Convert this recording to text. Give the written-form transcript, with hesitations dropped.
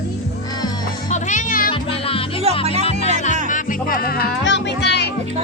ผมแห้งยัง เวลา พี่หยกมานั่งนี่เลยค่ะ มากเลยค่ะ ยกไปไกล